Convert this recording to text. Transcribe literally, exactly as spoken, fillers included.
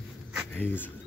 Hazel.